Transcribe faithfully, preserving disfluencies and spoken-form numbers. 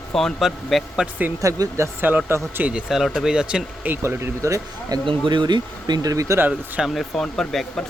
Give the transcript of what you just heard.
Front part, back part same থাকবে, just স্যালোয়ারটা হচ্ছে এই যে স্যালোয়ারটা পেয়ে যাচ্ছেন এই কোয়ালিটির ভিতরে, একদম গুড়ি গুড়ি প্রিন্টের ভিতরে। আর সামনের front part, back part.